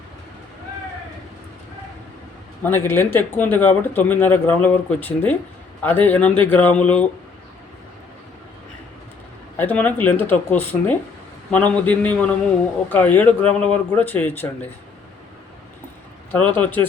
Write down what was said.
మనకి లెంత్ ఎక్కువ ఉంది కాబట్టి 9.5 గ్రాముల వరకు వచ్చింది. అదే 8 గ్రాములు అయితే మనకి లెంత్ తక్కువ వస్తుంది. మనము దీన్ని ఒక 7 గ్రాముల వరకు కూడా చేయొచ్చండి. తర్వాత వచ్చేసి.